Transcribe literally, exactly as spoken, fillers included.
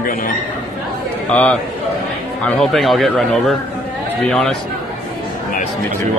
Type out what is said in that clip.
Gonna. Uh, I'm hoping I'll get run over, to be honest. Nice, me too.